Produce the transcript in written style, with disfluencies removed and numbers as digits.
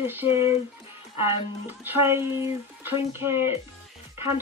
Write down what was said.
Dishes, trays, trinkets, candle.